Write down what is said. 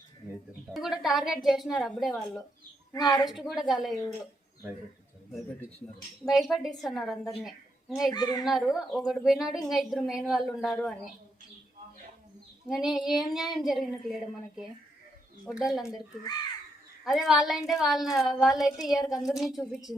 కూడా టార్గెట్ చేసినారు అప్పుడే వాళ్ళు. ఇంకా అరెస్ట్ కూడా కాలే ఎవరు. భయపెట్టించినారు. భయపడిస్తున్నారు అందరినీ. ఇంకా ఇద్దరు ఉన్నారు, ఒకడు పోయినాడు, ఇంకా ఇద్దరు మెయిన్ వాళ్ళు ఉన్నారు అని. కానీ ఏం న్యాయం జరిగినట్లు లేడు మనకి వడ్డోళ్ళందరికీ. అదే వాళ్ళంటే వాళ్ళైతే ఇయర్కి అందరినీ చూపించింది.